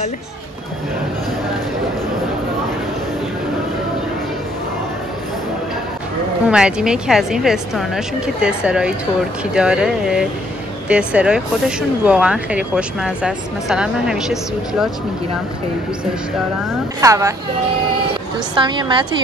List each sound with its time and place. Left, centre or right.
6.5 s speech: centre
17.0 s a woman's voice: centre
18.6 s a woman's voice: centre